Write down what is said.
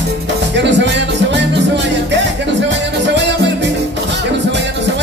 Que no se vaya, no se vaya, no se vaya. Que no se vaya, no se vaya, baby. Que no se vaya, no se vaya.